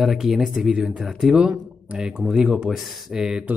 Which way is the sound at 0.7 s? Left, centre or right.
Centre.